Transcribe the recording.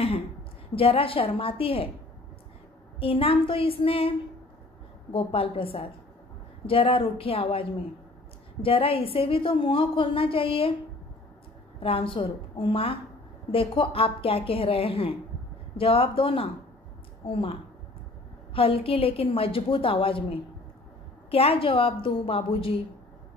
हैं, जरा शर्माती है। इनाम तो इसने। गोपाल प्रसाद जरा रूखी आवाज में, जरा इसे भी तो मुंह खोलना चाहिए। रामस्वरूप, उमा देखो आप क्या कह रहे हैं, जवाब दो ना। उमा हल्की लेकिन मजबूत आवाज में, क्या जवाब दूं बाबूजी?